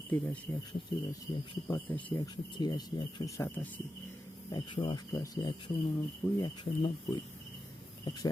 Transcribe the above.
183, 184, 185, 186, 187, 188, 189, 190, 100।